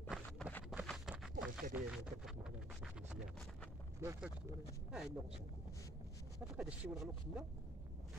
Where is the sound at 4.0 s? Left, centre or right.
Centre.